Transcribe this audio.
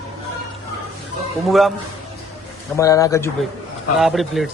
ઉમુરામ, અમારા ના ગજુભાઈ, આ આપણી પ્લેટ.